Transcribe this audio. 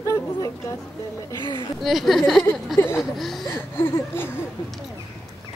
Kun se kattelee.